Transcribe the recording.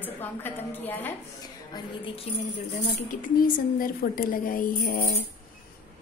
सब काम ख़त्म किया है। और ये देखिए मैंने दुर्गा माँ की कितनी सुंदर फोटो लगाई है।